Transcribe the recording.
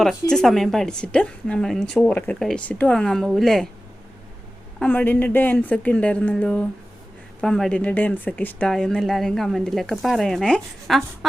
കുറച്ച് സമയം പഠിച്ചിട്ട് നമ്മളിനി ചോറൊക്കെ കഴിച്ചിട്ട് ഉറങ്ങാൻ പോകൂല്ലേ? അമ്പാടിന്റെ ഡാൻസൊക്കെ ഉണ്ടായിരുന്നല്ലോ. അപ്പം അമ്പാടിന്റെ ഡാൻസൊക്കെ ഇഷ്ടമായെന്ന് എല്ലാവരും കമൻറ്റിലൊക്കെ പറയണേ. ആ.